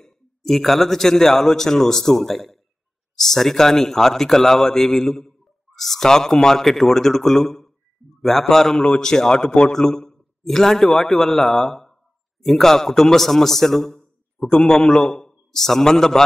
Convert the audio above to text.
ఈ కలత చెందే ఆలోచనలు వస్తూ ఉంటాయి. సరికాని ఆర్థిక లావాదేవీలు, స్టాక్ మార్కెట్ ఒడిదుడుకులు, వ్యాపారంలో వచ్చే ఆటుపోట్లు, ఇలాంటి వాటి వల్ల ఇంకా కుటుంబ సమస్యలు, కుటుంబంలో సంబంధ.